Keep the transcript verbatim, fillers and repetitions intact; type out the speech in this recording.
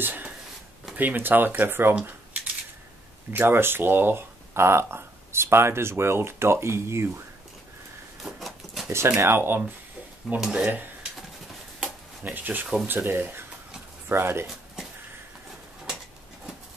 P Metallica from Jaroslaw at spiders world dot E U. They sent it out on Monday and it's just come today, Friday.